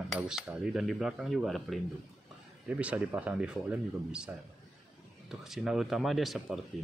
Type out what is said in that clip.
Bagus sekali, dan di belakang juga ada pelindung. Dia bisa dipasang di fog lamp juga bisa ya. Untuk sinar utama dia seperti.